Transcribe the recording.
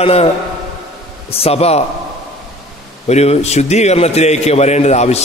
സഭ ഒരു ശുദ്ധീകരണത്തിലേക്ക് വരേണ്ടത് ആവശ്യം.